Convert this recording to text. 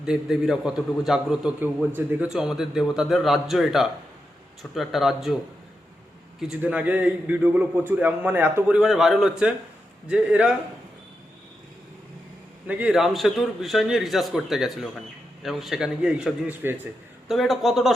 দেবদেবীরা কতটুকু জাগ্রত। কেউ বলছে দেখেছো আমাদের দেবতাদের রাজ্য, এটা ছোট্ট একটা রাজ্য। কিছুদিন আগে এই ভিডিওগুলো প্রচুর মানে এত পরিমাণে ভাইরাল হচ্ছে যে এরা নাকি রামসেতুর বিষয় নিয়ে রিসার্চ করতে গেছিলো ওখানে, এবং সেখানে গিয়ে এইসব জিনিস পেয়েছে। তবে এটা কতটা